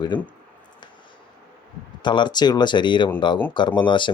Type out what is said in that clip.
വീഴും. തളർച്ചയുള്ള ശരീരമുണ്ടാകും. കർമ്മനാശം.